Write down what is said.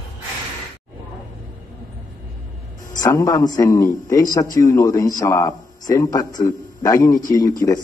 3番線に停車中の電車は先発大日行きです。